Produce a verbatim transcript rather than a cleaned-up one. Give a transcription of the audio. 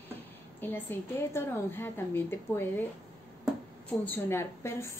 El aceite de toronja también te puede funcionar perfecto.